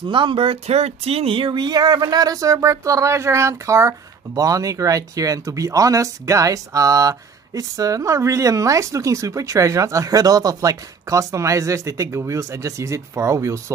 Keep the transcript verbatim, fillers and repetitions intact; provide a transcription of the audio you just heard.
Number thirteen, here we are, another Super Treasure Hunt car, Bonnick right here. And to be honest, guys, uh, it's uh, not really a nice looking Super Treasure Hunt. I heard a lot of like customizers, they take the wheels and just use it for a wheel.